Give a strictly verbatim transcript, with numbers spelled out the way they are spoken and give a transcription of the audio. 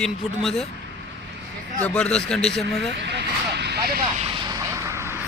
तीन फूटमध्ये जबरदस्त कंडिशनमध्ये.